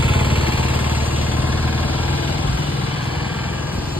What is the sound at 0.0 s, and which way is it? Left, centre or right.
Lawn mower, centre.